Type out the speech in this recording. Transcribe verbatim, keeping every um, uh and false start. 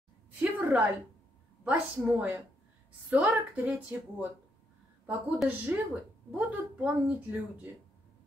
Февраль, восьмое, сорок третий год. Покуда живы, будут помнить люди.